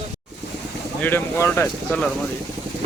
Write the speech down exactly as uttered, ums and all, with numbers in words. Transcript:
Medium quality आहेत कलरमध्ये.